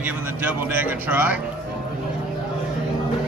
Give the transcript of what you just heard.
Giving the deviled egg a try.